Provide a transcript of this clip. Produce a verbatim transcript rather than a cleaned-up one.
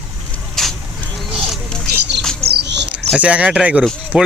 আচ্ছা, একা ট্রাই করুক।